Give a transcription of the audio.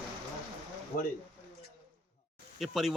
વડીલ. એ પરિવાર.